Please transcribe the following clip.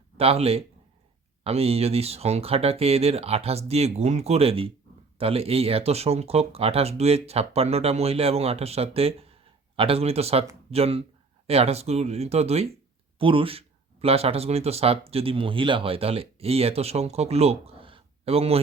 তাহলে আমি যদি সংখ্যাটাকে এদের 28 দিয়ে গুণ করে দিই, তাহলে এই এত সংখ্যক 28 দুয়ে 56টা মহিলা এবং 28 সাতে 28 গুণিত 7 জন, এই 28 গুণিত 2 পুরুষ প্লাস 28 গুণিত 7 যদি মহিলা হয়, তাহলে এই এত সংখ্যক লোক এবং মহিলা।